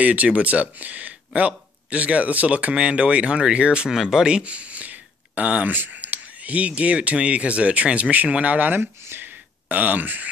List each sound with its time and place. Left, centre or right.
0.0 s speech: right
3.9 s speech: centre; by 8.8 s right
9.2 s a sound: right